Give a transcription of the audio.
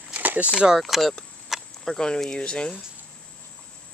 This is our clip we're going to be using.